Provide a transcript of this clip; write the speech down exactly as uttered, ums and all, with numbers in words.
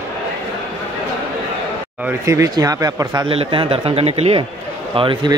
और इसी बीच यहाँ पे आप प्रसाद ले लेते हैं दर्शन करने के लिए। और इसी बीच।